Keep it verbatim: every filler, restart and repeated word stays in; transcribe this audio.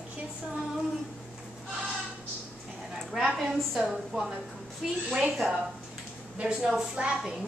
Kiss him. And I wrap him so on the complete wake up, there's no flapping.